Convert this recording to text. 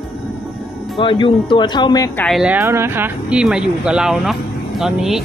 ก็ยุงตัวเท่าแม่ไก่แล้วนะคะ ที่มาอยู่กับเราเนาะตอนนี้